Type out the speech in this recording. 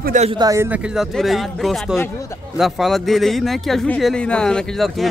Puder ajudar ele na candidatura aí, gostou da fala dele aí, né? Que ajude ele aí na candidatura.